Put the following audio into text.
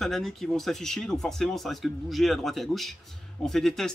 Fin d'année qui vont s'afficher, donc forcément ça risque de bouger à droite et à gauche. On fait des tests.